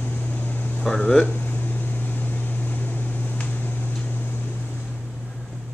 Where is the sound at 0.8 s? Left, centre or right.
Centre.